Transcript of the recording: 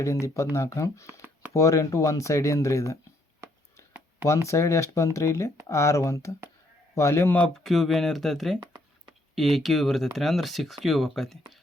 ಸೈಡಿಂದ 24, 4 ಇಂಟು ಒಂದು ಸೈಡಿಂದ ರೀ ಇದು. ಒಂದು ಸೈಡ್ ಎಷ್ಟು ಬಂತು ರೀ ಇಲ್ಲಿ? 6 ಬಂತು. Volume of cube ಏನಿರ್ತೈತೆ ರೀ? ಎ ಕ್ಯೂಬ್ ಇರ್ತೈತೆ ರೀ. ಅಂದ್ರೆ 6 ಕ್ಯೂಬ್ ಆಕೈತಿ.